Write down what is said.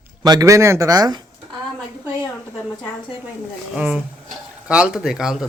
మగ్గిపోయినాయి అంటారా? మగ్గిపోయే ఉంటుందమ్మా, చాలాసేపు అయింది కదా. కాలుతుంది కాలుతుంది.